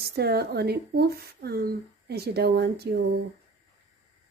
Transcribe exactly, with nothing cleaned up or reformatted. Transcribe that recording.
Stir on and off, um, as you don't want your